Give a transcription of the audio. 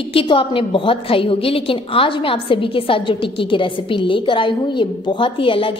टिक्की तो आपने बहुत खाई होगी, लेकिन आज मैं आप सभी के साथ जो टिक्की की रेसिपी लेकर आई हूँ ये बहुत ही अलग।